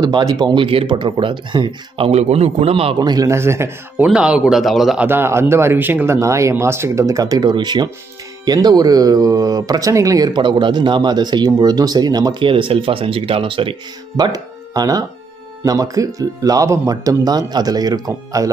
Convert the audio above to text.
பாதிப்பு அவங்களுக்கு ஏற்பட்டுறக்கூடாது. அவங்களுக்கு ஒன்று குணமாகணும், இல்லைன்னா ஒன்றும் ஆகக்கூடாது, அவ்வளோதான். அதான் அந்த மாதிரி விஷயங்கள் தான் நான் என் மாஸ்டர்கிட்ட வந்து கற்றுக்கிட்ட ஒரு விஷயம். எந்த ஒரு பிரச்சனைகளும் ஏற்படக்கூடாது. நாம் அதை செய்யும் பொழுதும் சரி, நமக்கே அதை செல்ஃபாக செஞ்சுக்கிட்டாலும் சரி. பட் ஆனால் நமக்கு லாபம் மட்டும்தான் அதில் இருக்கும். அதில்.